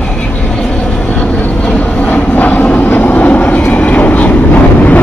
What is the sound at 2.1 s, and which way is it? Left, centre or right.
Vehicle, left.